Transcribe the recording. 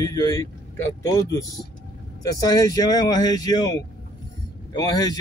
Vídeo aí para todos. Essa região é uma região.